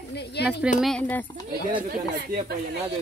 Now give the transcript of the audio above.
Las primeras. Ahí tiene su canastilla para llenar de.